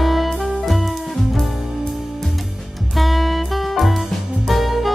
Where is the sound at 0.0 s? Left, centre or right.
Centre.